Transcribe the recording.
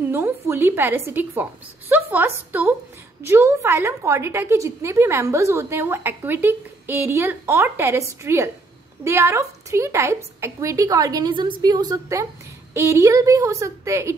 No fully parasitic forms. So first तो जो phylum Chordata के जितने भी मेंबर्स होते हैं वो एक्वेटिक, एरियल और terrestrial. They are of three types. Aquatic organisms भी हो सकते हैं, एरियल भी हो सकते हैं।